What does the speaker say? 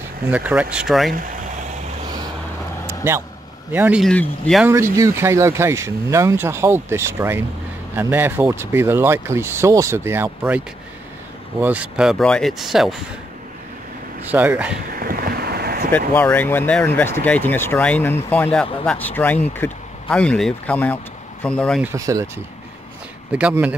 In the correct strain. Now, the only UK location known to hold this strain, and therefore to be the likely source of the outbreak, was Pirbright itself. So it's a bit worrying when they're investigating a strain and find out that that strain could only have come out from their own facility. The government